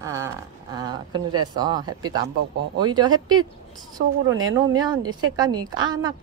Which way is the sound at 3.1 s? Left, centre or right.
Right.